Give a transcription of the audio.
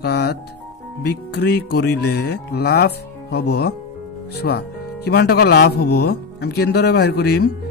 টকাত বিক্ৰী কৰিলে লাভ হ'ব। চোৱা, কিমান টকা লাভ হ'ব আমি কেনেদৰে বাহিৰ কৰিম?